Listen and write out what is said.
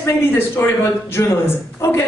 Maybe the story about journalism. Okay.